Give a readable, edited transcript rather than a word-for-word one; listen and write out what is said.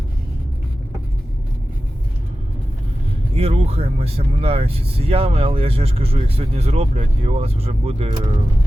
І рухаємося, минаючи ці ями, але я ж кажу, їх сьогодні зроблять, і у вас вже буде.